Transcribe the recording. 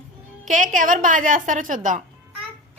Cake ఎవరు బాగా చేస్తారో చూద్దాం.